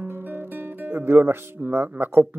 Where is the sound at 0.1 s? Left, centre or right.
Right.